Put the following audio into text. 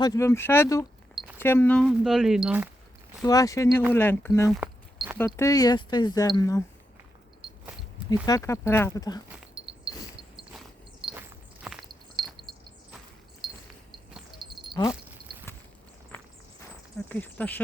Choćbym szedł ciemną doliną, zła się nie ulęknę, bo Ty jesteś ze mną. I taka prawda. O! Jakieś ptaszy.